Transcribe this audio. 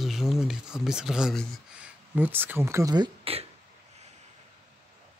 Also schon, wenn ich da ein bisschen reibe, Schmutz kommt gerade weg.